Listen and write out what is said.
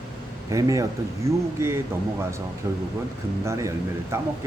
뱀의 어떤 유혹에 넘어가서 결국은 금단의 열매를 따먹게.